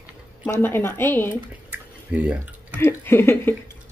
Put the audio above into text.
Mana enak eh? Iya.